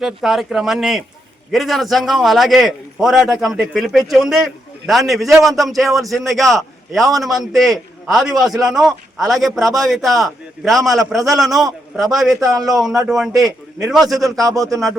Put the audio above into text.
కార్యక్రమాన్ని గిరిజన సంఘం అలాగే పోరాట కమిటీ పిలిపించి ఉంది. దాన్ని విజయవంతం చేయవలసిందిగా యావన మంది ఆదివాసులను అలాగే ప్రభావిత గ్రామాల ప్రజలను, ప్రభావితంలో ఉన్నటువంటి నిర్వాసితులు కాబోతున్నటువంటి.